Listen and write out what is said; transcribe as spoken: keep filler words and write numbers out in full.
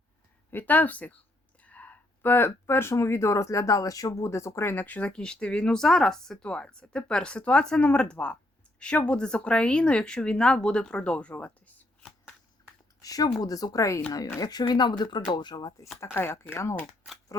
Вітаю всіх! В першому відео розглядала, що буде з Україною, якщо закінчити війну зараз, ситуація. Тепер ситуація номер два. Що буде з Україною, якщо війна буде продовжуватись? Що буде з Україною, якщо війна буде продовжуватись? Така, як я, ну,